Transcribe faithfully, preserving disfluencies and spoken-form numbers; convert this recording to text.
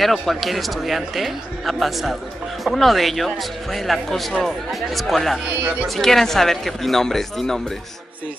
O cualquier estudiante ha pasado. Uno de ellos fue el acoso escolar. Si quieren saber qué Di nombres, di nombres.